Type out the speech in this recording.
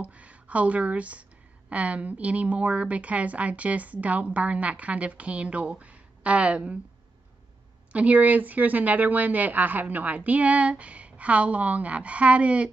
holders anymore because I just don't burn that kind of candle. And here's another one that I have no idea how long I've had it.